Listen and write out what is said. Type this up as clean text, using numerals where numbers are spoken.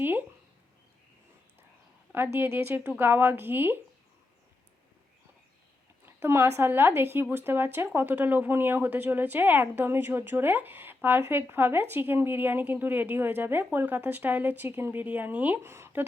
আর দিয়ে দিয়েছি একটু গাওয়া ঘি। তো মাশাআল্লাহ, দেখি বুঝতে পারছেন কতটা লোভনীয় হতে চলেছে। একদমই ঝরঝরে পারফেক্টভাবে চিকেন বিরিয়ানি কিন্তু রেডি হয়ে যাবে, কলকাতা স্টাইলের চিকেন বিরিয়ানি। তো।